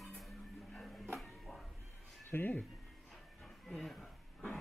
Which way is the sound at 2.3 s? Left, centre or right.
Left.